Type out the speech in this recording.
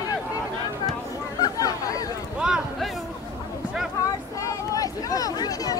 Carson.